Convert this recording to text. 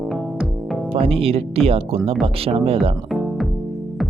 പനി ഇരട്ടിയാക്കുന്ന ഭക്ഷണം ഏതാണ്?